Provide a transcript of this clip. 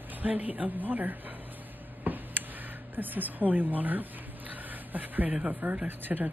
Plenty of water. This is holy water. I've prayed over it. I've said a